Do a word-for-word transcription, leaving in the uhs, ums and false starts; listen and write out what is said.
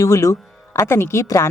శివులు అతనికి ప్రాణ.